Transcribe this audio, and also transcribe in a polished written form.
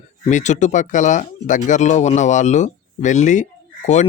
మీ చుట్టుపక్కల దగ్గరలో ఉన్న వాళ్ళు వెళ్ళి కోడిని.